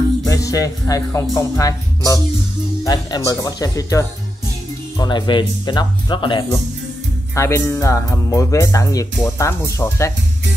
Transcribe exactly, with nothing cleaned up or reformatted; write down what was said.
bê xê hai không không hai M. Đây em mời các bác xem phía trên. Con này về cái nóc rất là đẹp luôn. Hai bên là mỗi vế tản nhiệt của tám mươi sò sắt.